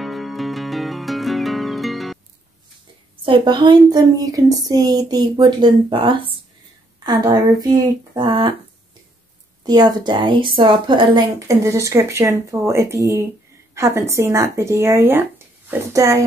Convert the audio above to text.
So behind them you can see the Woodland bus, and I reviewed that the other day, so I'll put a link in the description for if you haven't seen that video yet. But today